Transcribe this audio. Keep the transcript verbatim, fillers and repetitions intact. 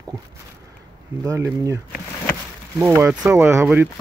Дали мне. Новая целая, говорит.